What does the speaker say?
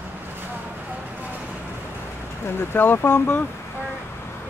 In the telephone booth? Or.